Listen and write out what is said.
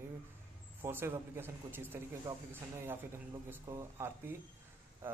Forces application कुछ इस तरीके का एप्लीकेशन है, या फिर हम लोग इसको RP।